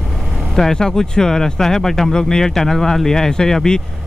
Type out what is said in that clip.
तो ऐसा कुछ रास्ता है, बट हम लोग ने ये टनल बना लिया। ऐसे ही अभी।